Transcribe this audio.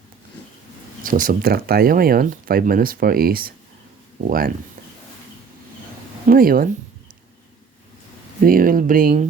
So, subtract tayo ngayon. 5 minus 4 is 1. Ngayon, we will bring